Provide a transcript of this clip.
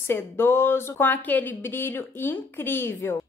Sedoso, com aquele brilho incrível.